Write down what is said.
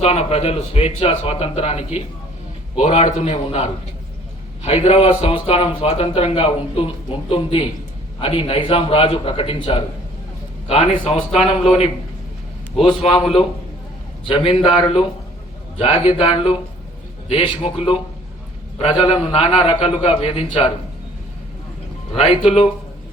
సంస్థాన ప్రజలు స్వేచ్ఛ స్వాతంత్రానికి పోరాడుతూనే ఉన్నారు. హైదరాబాద్ సంస్థానం స్వాతంత్రంగా ఉంటుంది అని నైజాం రాజు ప్రకటించారు. కానీ సంస్థానంలోని భూస్వాములు, జమీందారులు, జాగీర్దారులు, దేశ్ముఖులు ప్రజలను నానా రకాలుగా వేధించారు. రైతులు